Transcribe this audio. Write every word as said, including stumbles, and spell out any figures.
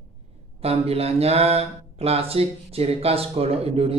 Tampilannya klasik, ciri khas golok Indonesia.